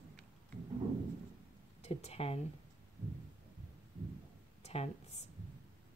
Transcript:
to 10 tenths.